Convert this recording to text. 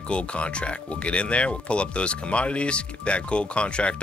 Gold contract. We'll get in there, we'll pull up those commodities, get that gold contract.